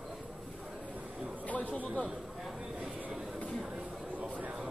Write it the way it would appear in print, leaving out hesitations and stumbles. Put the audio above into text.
Alleen zonder dank.